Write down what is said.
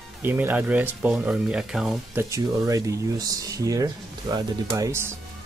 Email address, phone, or Mi account that you already use here to add the device.